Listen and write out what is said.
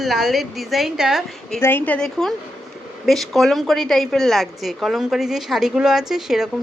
লালের ডিজাইনটা, এই ডিজাইনটা দেখুন বেশ কলমকারি টাইপের লাগছে। কলমকারি যে শাড়িগুলো আছে সেরকম।